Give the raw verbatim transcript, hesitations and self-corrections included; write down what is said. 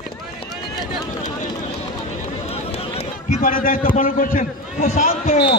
কিপারের দায়িত্ব পালন করছেন প্রশান্ত।